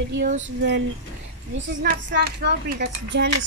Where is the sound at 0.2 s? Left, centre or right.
Right.